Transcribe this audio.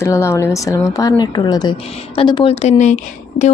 സല്ലല്ലാഹു അലൈഹി വസല്ലമ പറഞ്ഞിട്ടുള്ളത്. അതുപോലെ തന്നെ.